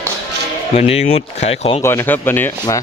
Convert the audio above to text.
วันนี้งดขายของก่อนนะครับ วันนี้มา